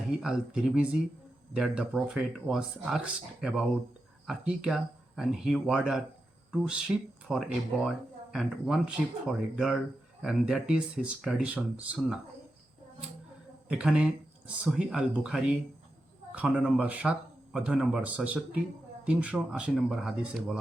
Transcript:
Al-Tirmizi that the Prophet was asked about Akika and he ordered two sheep for a boy and one sheep for a girl, and that is his tradition, Sunnah. এখানে সহি আল বুখারি, খণ্ড নম্বর 7, অধ্যায় নম্বর 66, 380 নম্বর হাদিসে বলা।